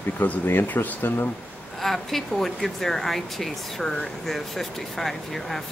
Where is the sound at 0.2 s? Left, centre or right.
Left.